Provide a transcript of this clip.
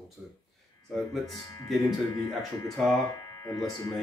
Too. So let's get into the actual guitar and less of me.